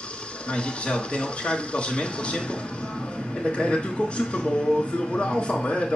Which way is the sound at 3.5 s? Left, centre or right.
Left.